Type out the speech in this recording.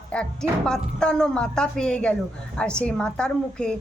একটি পাত্তানো মাথা পেয়ে গেল। আর সেই মাথার মুখে।